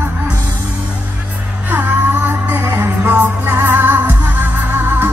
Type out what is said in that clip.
หาแต้มบอกลา